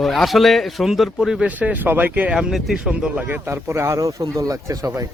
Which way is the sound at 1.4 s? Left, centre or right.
Right.